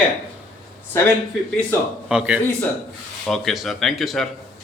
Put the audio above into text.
Seven piece. Free sir. Okay sir, thank you sir.